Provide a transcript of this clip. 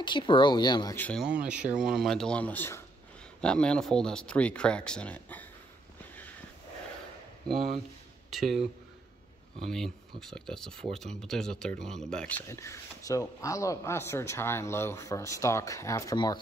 Keeper OEM, actually. Why don't I share one of my dilemmas? That manifold has 3 cracks in it. 1, 2. I mean, looks like that's the fourth one, but there's a third one on the backside. So I search high and low for a stock aftermarket.